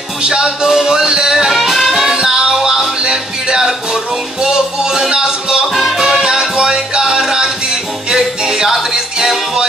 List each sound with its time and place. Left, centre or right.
0.2 s music: centre
1.5 s music: centre
5.7 s music: centre